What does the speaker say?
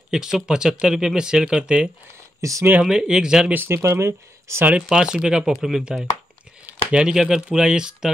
175 रुपये में सेल करते हैं। इसमें हमें एक जार बेचने पर हमें 5.5 रुपये का प्रॉफिट मिलता है। यानी कि अगर पूरा ये